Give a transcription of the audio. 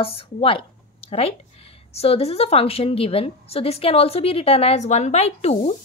Y, right? So this is a function given. So this can also be written as 1 by 2.